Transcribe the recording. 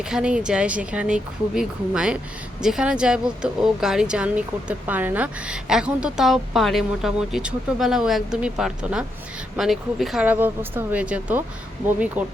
যেখানেই যায় সেখানেই খুবই ঘুমায়। যেখানে যায় বলতে ও গাড়ি জার্নি করতে পারে না। এখন তো তাও পারে মোটামুটি, ছোটোবেলা ও একদমই পারতো না, মানে খুবই খারাপ অবস্থা হয়ে যেত, বমি করতো।